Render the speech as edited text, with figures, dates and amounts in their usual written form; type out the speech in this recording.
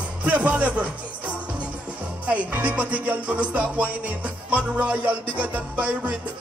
Play for level. Hey, big body girl gonna start whining. Man royal bigger than Byron.